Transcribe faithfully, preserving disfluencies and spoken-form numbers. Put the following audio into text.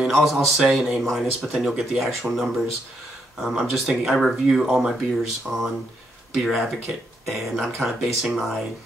I'll, I'll say an A minus, but then you'll get the actual numbers. Um, I'm just thinking, I review all my beers on BeerAdvocate, and I'm kind of basing my